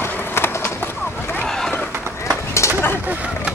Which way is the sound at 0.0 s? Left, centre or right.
Left.